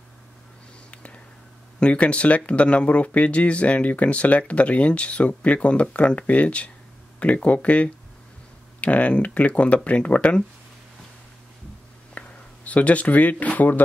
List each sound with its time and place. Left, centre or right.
1.8 s speech: left
12.1 s speech: left